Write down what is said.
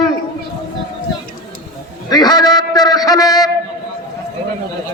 2013 সালে।